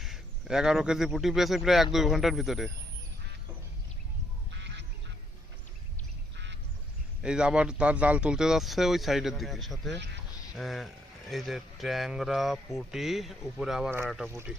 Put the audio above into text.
11 KG পুঁটি পেয়েছে প্রায় 1-2 ঘন্টার ভিতরে। এই যে আবার তার জাল তুলতে যাচ্ছে ওই সাইডের দিকে। সাথে এই যে ট্যাংরা পুঁটি, উপরে আবার আর একটা পুঁটি।